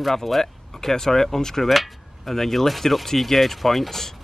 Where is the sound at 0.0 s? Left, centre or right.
Centre.